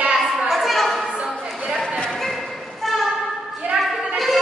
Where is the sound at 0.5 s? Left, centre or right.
Centre.